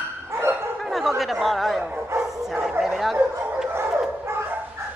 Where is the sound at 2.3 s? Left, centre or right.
Centre.